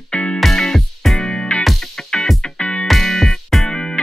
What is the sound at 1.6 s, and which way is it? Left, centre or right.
Music, centre.